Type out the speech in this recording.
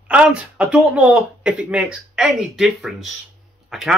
And I don't know if it makes any difference. I can't